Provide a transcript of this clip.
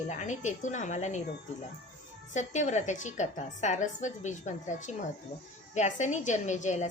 आणि तेथून आम्हाला निरोप दिला. सत्यव्रताची कथा, सारस्वत बीजमंत्राचे महत्त्व. व्यासांनी जन्मेजयाला.